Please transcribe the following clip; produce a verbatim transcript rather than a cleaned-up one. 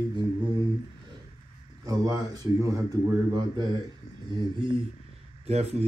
And groomed a lot, so you don't have to worry about that. And he definitely